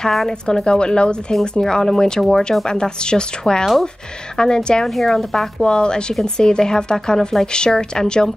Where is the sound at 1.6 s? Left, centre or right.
Left.